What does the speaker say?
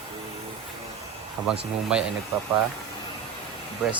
Habang si Mumay ay nagpapa breast.